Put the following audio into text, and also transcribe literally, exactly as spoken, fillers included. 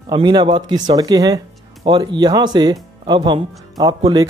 अमीनाबाद की सड़कें हैं और यहाँ से अब हम आपको लेकर।